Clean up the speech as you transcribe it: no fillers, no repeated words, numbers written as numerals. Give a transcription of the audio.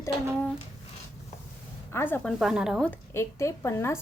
मित्रांनो, आज आपण पाहणार आहोत 1 ते 50.